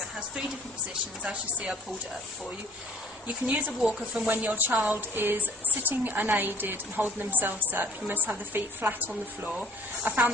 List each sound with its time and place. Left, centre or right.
1.2 s a woman's voice: centre
3.4 s a woman's voice: right